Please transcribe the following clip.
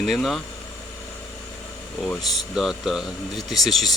Ось дата.